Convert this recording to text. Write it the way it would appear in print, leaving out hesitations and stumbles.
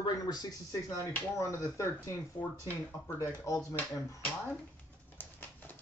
Break number 6694. We're on to the 13-14 Upper Deck Ultimate and Prime.